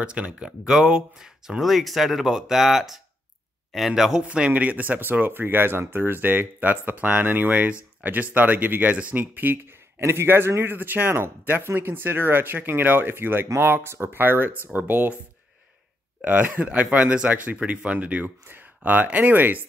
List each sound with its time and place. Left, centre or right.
0.0 s speech: centre
0.5 s speech: centre
4.2 s speech: centre; by 14.2 s right
14.2 s speech: right
16.3 s speech: right